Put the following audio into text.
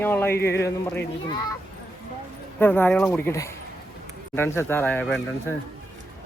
വെള്ളം 20 രൂപ എന്നും പറഞ്ഞ് എഴുതിയിട്ടുണ്ട്. നാരങ്ങ കുടിക്കട്ടെ. എൻട്രൻസ് എത്താറായ. അപ്പോൾ എൻട്രൻസ്.